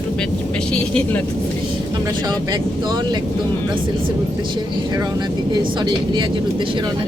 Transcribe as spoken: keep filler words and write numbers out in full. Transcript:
বেশি লাগছে। আমরা সব একদল একদম ব্রাসেলসের উদ্দেশ্যে রওনা দিয়ে, সরি, লিয়াজের উদ্দেশ্যে রওনা।